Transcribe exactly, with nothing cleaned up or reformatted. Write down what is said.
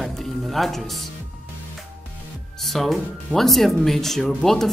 Type the email address. So once you have made sure both of